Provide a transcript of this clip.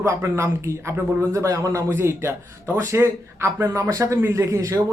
আপনার নাম কি, আপনি বলবেন যে ভাই আমার নাম হয়েছে এইটা। তখন সে আপনার নামের সাথে মিল রেখে সেও।